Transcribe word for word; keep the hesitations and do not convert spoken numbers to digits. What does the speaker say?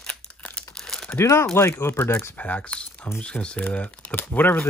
I do not like Upper Decks packs. I'm just gonna say that. The, whatever the